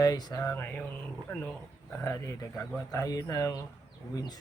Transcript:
Guys, ngayong tanghali, nagagawa tayo ng.